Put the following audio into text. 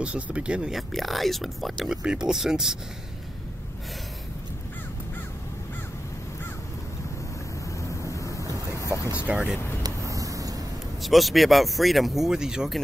Since the beginning. The FBI's been fucking with people since they fucking started. It's supposed to be about freedom. Who are these organizations?